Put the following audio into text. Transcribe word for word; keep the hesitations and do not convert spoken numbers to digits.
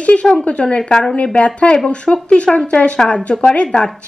পেশি সংকোচনের কারণে ব্যথা এবং শক্তি সঞ্চয়ে সাহায্য করে দারচিনি।